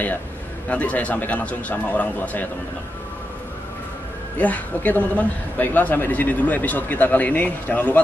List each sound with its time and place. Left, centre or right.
0.7 s a man's voice: centre
4.4 s a man's voice: centre